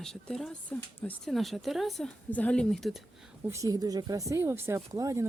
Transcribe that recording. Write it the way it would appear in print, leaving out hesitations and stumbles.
Наша тераса. Ось це наша тераса. Взагалі в них тут у всіх дуже красиво, все обкладено.